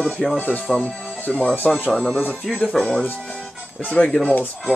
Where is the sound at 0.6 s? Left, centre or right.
Left.